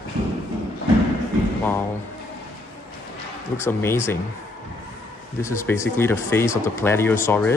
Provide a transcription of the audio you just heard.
Wow, looks amazing. This is basically the face of the Plateosaurid.